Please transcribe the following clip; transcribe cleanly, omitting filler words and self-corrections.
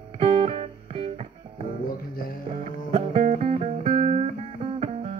We're walking down.